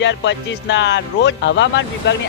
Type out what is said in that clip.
2025ના રોજ હવામાન વિભાગની.